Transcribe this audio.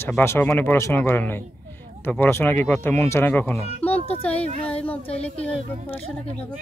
আচ্ছা, বাসাও মানে পড়াশোনা করেন নাই, তো পড়াশোনা কি করতে মন চায় না কখনো? মন তো চাই ভাই, মন চাইলে কি হইব, পড়াশোনা কিভাবে।